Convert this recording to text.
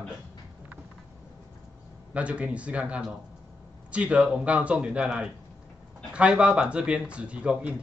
的，那就给你试看看哦。记得我们刚刚重点在哪里？开发板这边只提供硬体。